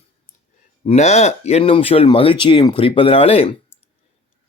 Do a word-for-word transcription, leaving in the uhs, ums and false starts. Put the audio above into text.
ந என்னும் சொல் மகிழ்ச்சியையும் குறிப்பதனாலே.